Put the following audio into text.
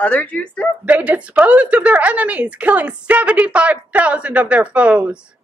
Other Jews did? They disposed of their enemies, killing 75,000 of their foes.